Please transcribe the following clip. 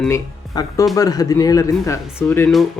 October 17ರಿಂದ ಸೂರ್ಯನು.